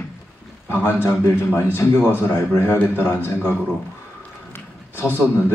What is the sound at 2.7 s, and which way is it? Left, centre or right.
Speech, left.